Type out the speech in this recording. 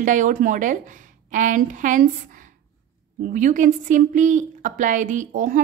Diode model, and hence you can simply apply the Ohm.